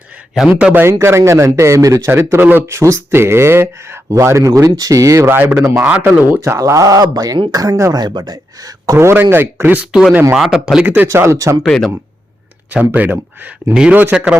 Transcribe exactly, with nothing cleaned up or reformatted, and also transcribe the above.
ఎంత భయంకరంగానంటే మీరు చరిత్రలో చూస్తే వారిని గురించి వ్రాయబడిన మాటలు చాలా భయంకరంగా వ్రాయబడ్డాయి. క్రూరంగా క్రీస్తు అనే మాట పలికితే చాలు చంపేయడం, చంపేయడం. నీరో చక్ర.